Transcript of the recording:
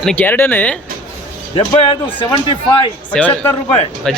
Carrot అనేది? 75, 75, 75 రూపాయలు.